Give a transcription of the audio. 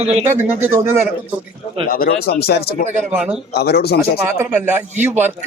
എന്താ നിങ്ങൾക്ക് തോന്നിയത്? എനക്കും തോന്നി. അവരോട് സംസാരിച്ചപ്പോൾ അപകടകരമാണ്. അത് അവരോട് സംസാരിച്ചു. മാത്രമല്ല, ഈ വർക്ക്.